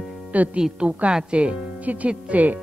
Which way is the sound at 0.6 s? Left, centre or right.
Centre.